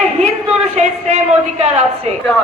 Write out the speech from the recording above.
হিন্দুর সেই সেম অধিকার আছে।